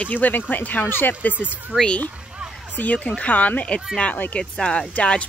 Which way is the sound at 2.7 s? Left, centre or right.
Left.